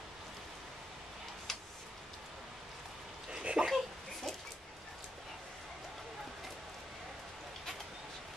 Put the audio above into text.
Yes. Okay, sit.